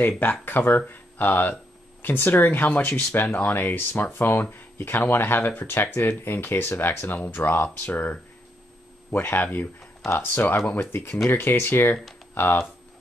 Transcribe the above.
A back cover. Considering how much you spend on a smartphone, you kind of want to have it protected in case of accidental drops or what have you. So I went with the commuter case here.